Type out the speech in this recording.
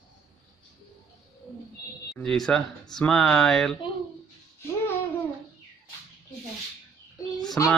Anjisa, smile. Smile.